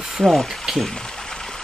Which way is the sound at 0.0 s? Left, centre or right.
Centre.